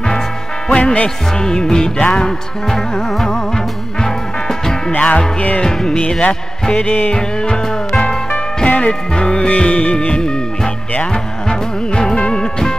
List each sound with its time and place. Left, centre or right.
0.7 s music: left
5.0 s music: left
5.6 s speech: centre
6.7 s music: left
7.1 s music: left
8.6 s music: left
9.1 s music: left
9.5 s music: left
10.0 s music: left